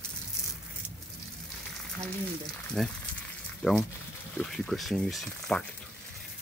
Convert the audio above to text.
Tá linda. Né? Então, eu fico assim nesse impacto.